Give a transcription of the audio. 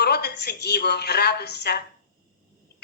Богородице Діво, радуйся.